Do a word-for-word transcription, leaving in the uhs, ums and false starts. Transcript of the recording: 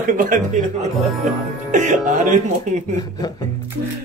많이 알을 먹는.